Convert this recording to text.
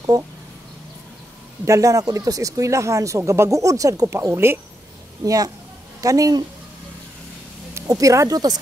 Ko dala na ko dito sa eskwelahan, so gabaguod sad ko pauli nya kaning operado tas.